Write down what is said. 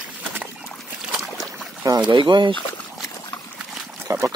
Nah, guys. Kak.